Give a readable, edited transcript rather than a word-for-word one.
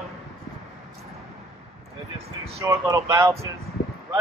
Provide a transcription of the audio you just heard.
And just do short little bounces.